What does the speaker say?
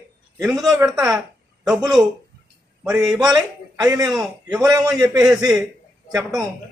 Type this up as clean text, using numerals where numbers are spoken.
8వ విడత డబ్బులు మరి ఇవ్వాలి, అవి మేము ఇవ్వలేము అని చెప్పేసి చెప్పటం.